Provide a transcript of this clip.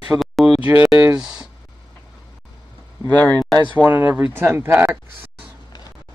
For the Blue Jays. Very nice. One in every 10 packs.